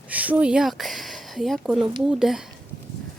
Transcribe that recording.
Що, як воно буде.